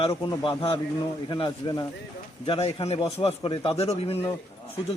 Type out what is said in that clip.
কারো কোনো বাধা বিঘ্ন এখানে আসবে না। যারা এখানে বসবাস করে তাদেরও বিভিন্ন সুযোগ।